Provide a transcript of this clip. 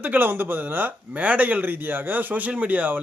கருத்துக்களை வந்து பார்த்தீங்கன்னா மேடைகள் ரீதியாக சோசியல் மீடியாவில்.